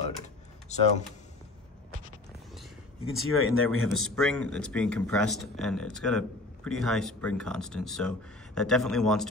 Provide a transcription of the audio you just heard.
Loaded. So you can see right in there we have a spring that's being compressed, and it's got a pretty high spring constant, so that definitely wants to